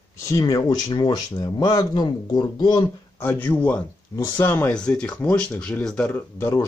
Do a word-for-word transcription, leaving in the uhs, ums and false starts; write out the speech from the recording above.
Химия очень мощная. Магнум, Горгон, Адъювант. Но самая из этих мощных железнодорожных.